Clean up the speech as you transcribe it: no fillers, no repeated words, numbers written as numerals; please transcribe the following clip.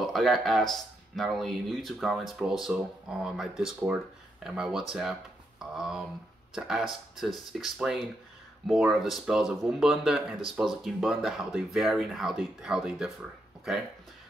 I got asked not only in the YouTube comments but also on my Discord and my WhatsApp to explain more of the spells of Umbanda and the spells of Quimbanda, how they vary and how they differ. Okay.